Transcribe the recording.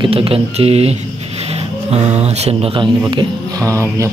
Kita ganti sen belakang ini pakai punya.